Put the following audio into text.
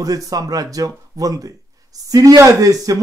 సామ్రాజ్యం ఉంది. సిరియా దేశము.